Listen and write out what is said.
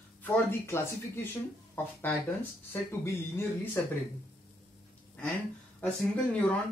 For the classification of patterns said to be linearly separable, and a single neuron.